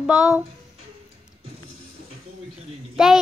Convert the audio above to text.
Ball. They